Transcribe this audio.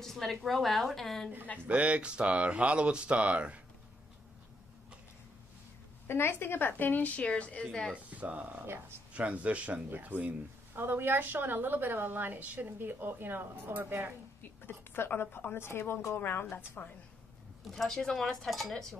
Just let it grow out and next. Big star, Hollywood star. The nice thing about thinning shears is that Seamless transition between. Although we are showing a little bit of a line, it shouldn't be, you know, overbearing. You put the foot on the table and go around. That's fine. Until she doesn't want us touching it, she